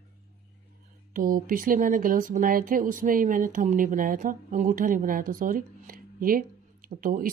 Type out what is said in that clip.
तो पिछले मैंने ग्लव्स बनाए थे उसमें ही मैंने थंब नहीं बनाया था, अंगूठा नहीं बनाया था, सॉरी। ये तो।